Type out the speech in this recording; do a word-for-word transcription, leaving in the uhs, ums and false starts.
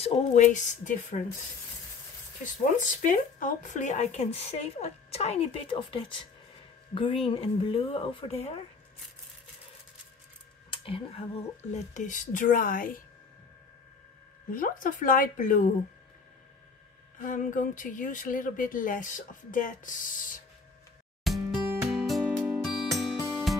Always different. Just one spin. Hopefully I can save a tiny bit of that green and blue over there. And I will let this dry. Lot of light blue. I'm going to use a little bit less of that.